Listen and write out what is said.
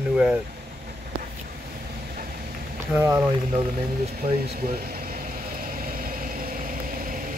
At I don't even know the name of this place, but.